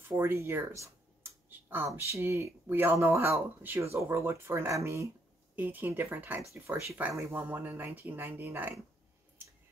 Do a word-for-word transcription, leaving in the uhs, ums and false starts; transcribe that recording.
forty years. Um, she, we all know how she was overlooked for an Emmy eighteen different times before she finally won one in nineteen ninety-nine.